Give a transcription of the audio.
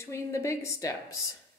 Between the big steps.